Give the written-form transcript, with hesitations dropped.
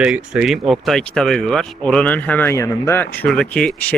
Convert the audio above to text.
Söyleyeyim, Oktay Kitabevi var. Oranın hemen yanında şuradaki.